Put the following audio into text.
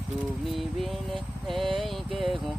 তুমি বিনে নেই কেহ।